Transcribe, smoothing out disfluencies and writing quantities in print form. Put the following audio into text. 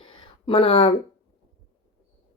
మన.